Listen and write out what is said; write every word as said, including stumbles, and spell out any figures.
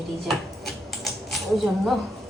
বেরিয়ে যায়, ওই জন্য।